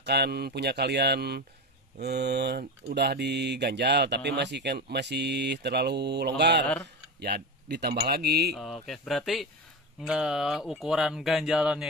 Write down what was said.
Kan punya kalian udah diganjal tapi masih terlalu longgar, ya ditambah lagi. Oke, berarti nggak ukuran ganjalannya.